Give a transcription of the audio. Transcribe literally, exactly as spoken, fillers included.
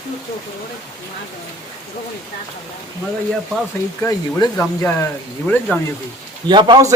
मला या पावसा इतका एवढेच घाम ज्या एवढेच घाम येते. या पावसा.